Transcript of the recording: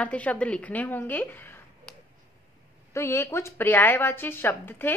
शब्द लिखने होंगे। तो ये कुछ पर्यायवाची शब्द थे।